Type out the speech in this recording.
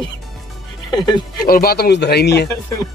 और बात मुझे धरा ही नहीं है।